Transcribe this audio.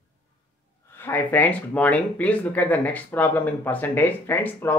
Hi friends, good morning. Please look at the next problem in percentage. Friends, problem.